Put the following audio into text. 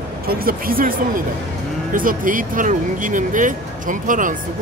저기서 빛을 쏩니다. 그래서 데이터를 옮기는데 전파를 안 쓰고.